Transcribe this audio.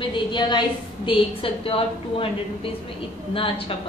में दे दिया गाइस, देख सकते हो आप 200 रुपीज़ में इतना अच्छा।